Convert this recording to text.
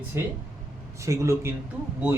সেগুলো কিন্তু বই।